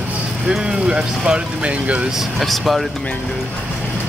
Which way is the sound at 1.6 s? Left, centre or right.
Right.